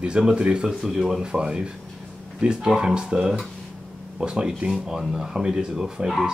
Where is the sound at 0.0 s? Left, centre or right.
Centre.